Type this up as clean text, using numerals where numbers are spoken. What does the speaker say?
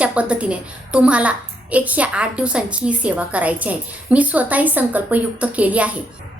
त्या पद्धतीने तुम्हाला 108 दिवसांची ही सेवा करायची आहे. मी स्वतःही संकल्पयुक्त केली आहे.